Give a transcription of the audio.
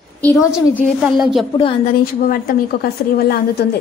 ఈ రోజు మీ జీవితాల్లో ఎప్పుడూ అందని శుభవార్త మీకు ఒక స్త్రీ వల్ల అందుతుంది.